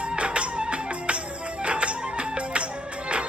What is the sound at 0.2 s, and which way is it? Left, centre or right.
Music, right.